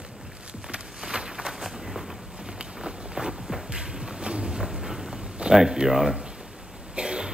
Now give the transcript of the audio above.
Thank you, Your Honor.